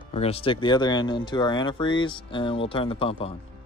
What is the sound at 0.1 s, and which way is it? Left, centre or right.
Speech, left.